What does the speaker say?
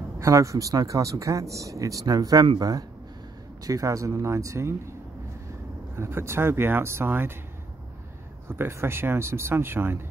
Hello from Snowcastle Cats. It's November 2019 and I put Toby outside for a bit of fresh air and some sunshine.